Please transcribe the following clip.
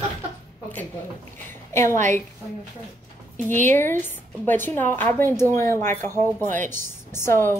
Okay, go ahead. In like years, but you know, I've been doing like a whole bunch. So.